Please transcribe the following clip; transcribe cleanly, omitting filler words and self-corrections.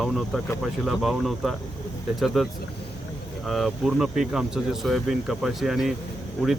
भाव नव्हता, कपाशीला भाव नव्हता. त्याच्यातच पूर्ण पीक आमचं जे सोयाबीन, कपाशी आणि उडीद.